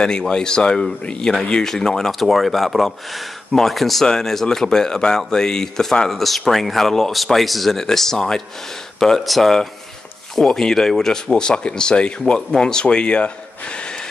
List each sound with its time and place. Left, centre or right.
0.0 s speech: centre
11.3 s speech: left